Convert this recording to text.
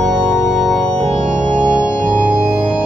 (no speech)